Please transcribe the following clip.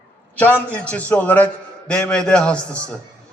Çan ilçesi olarak DMD hastası.